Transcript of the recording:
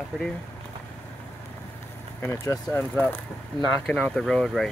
Property, and it just ends up knocking out the road right